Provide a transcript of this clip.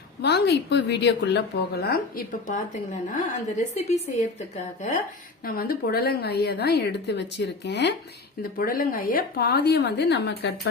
வாங்க இப்போ வீடியோக்குள்ள போகலாம். இப்போ பார்த்தீங்கன்னா அந்த ரெசிபி செய்யறதுக்காக நான் வந்து புடலங்காயை தான் எடுத்து வச்சிருக்கேன். இந்த புடலங்காயை பாதியை வந்து நம்ம கட்